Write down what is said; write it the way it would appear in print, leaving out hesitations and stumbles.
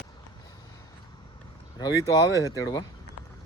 રવિ તો આવે છે તેડવા.